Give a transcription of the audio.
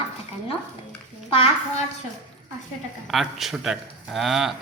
টাকা, নো? 5 800 টাকা। 800 টাকা। হ্যাঁ।